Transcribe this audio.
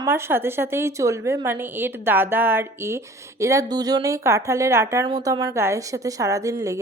আমার সাথে সাথেই চলবে, মানে এর দাদা আর এরা দুজনেই কাঁঠালের আটার মতো আমার গায়ের সাথে সারাদিন লেগে।